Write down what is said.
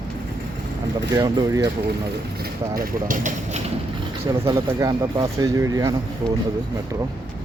Underground വഴിയാണ് പോകുന്നത്, താഴെ കൂടാണ്. ചില സ്ഥലത്തൊക്കെ അണ്ടർ പാസേജ് വഴിയാണ് പോകുന്നത് മെട്രോ.